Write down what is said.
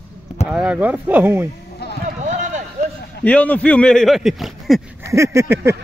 Aí agora ficou ruim. E eu não filmei, aí.